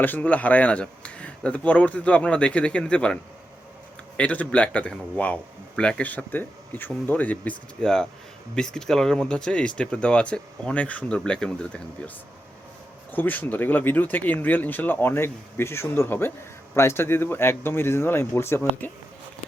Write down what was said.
কালেকশনগুলো হারায় না যায়, যাতে পরবর্তীতে আপনারা দেখে দেখে নিতে পারেন। এটা হচ্ছে ব্ল্যাকটা দেখেন, ওয়াও, ব্ল্যাকের সাথে কি সুন্দর এই যে বিস্কিট বিস্কিট কালারের মধ্যে হচ্ছে এই স্টেপটা দেওয়া আছে, অনেক সুন্দর ব্ল্যাকের মধ্যে দেখেন ভিউয়ার্স, খুবই সুন্দর। এগুলো ভিডিও থেকে ইন রিয়েল ইনশাল্লাহ অনেক বেশি সুন্দর হবে। প্রাইসটা দিয়ে দেবো একদমই রিজনেবল, আমি বলছি আপনাদেরকে।